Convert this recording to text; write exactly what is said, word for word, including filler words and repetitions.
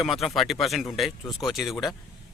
మాత్రం forty percent ఉంటాయి, చూసుకోవచ్చు ఇది కూడా.